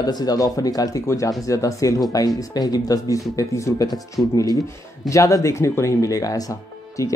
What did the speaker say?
ज़्यादा से ज़्यादा ऑफर निकालती है कि वो ज़्यादा से ज़्यादा सेल हो पाएंगे। इस पर है कि 10-20 रुपये 30 रुपये तक छूट मिलेगी, ज़्यादा देखने को नहीं मिलेगा ऐसा, ठीक है।